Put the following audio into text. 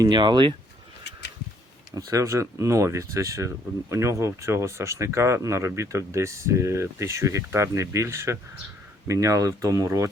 Міняли. Це вже нові. Це ще у нього, цього сошника, наробіток десь 1000 гектар, не більше. Міняли в тому році.